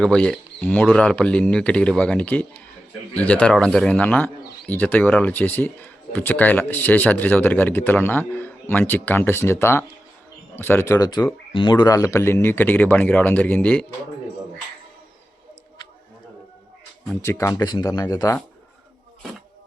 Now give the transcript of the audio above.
జరగబోయే మూడు Rallapalli new category భాగానికి ఈ జత రావడం జరిగిందన్న. ఈ జత వివరాలు వచ్చేసి పుచ్చకాయల శేషాద్రి చౌదరి గారి గిత్తలన్న. మంచి కాంపిటీషన్ జత. ఒకసారి చూడొచ్చు. మూడు రాళ్ళపల్లి న్యూ కేటగిరీ భాగానికి రావడం జరిగింది. మంచి కాంపిటీషన్ అన్న జత.